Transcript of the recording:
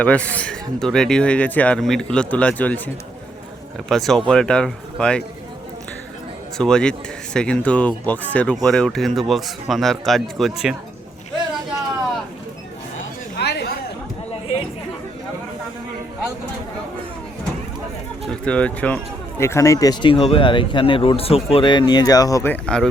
বেশ কিন্তু রেডি হয়ে গেছে আর মিটগুলো তোলা চলছে। আর পাশে অপারেটর ভাই শুভজিৎ, সে কিন্তু বক্সের উপরে উঠে কিন্তু বক্স বাঁধার কাজ করছে। দেখতে পাচ্ছ এখানেই টেস্টিং হবে আর এখানে রোড শো করে নিয়ে যাওয়া হবে। আর ওই।